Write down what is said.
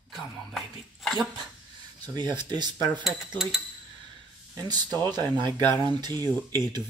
Come on, baby. Yep. So we have this perfectly installed, and I guarantee you it